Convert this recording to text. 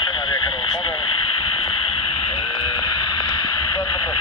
Maria Karol Paweł. Bardzo proszę.